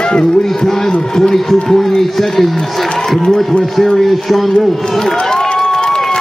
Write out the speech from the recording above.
With a winning time of 22.8 seconds from Northwest Area, Sean Wolf.